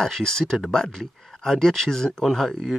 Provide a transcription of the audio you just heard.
She's seated badly, and yet she's on her.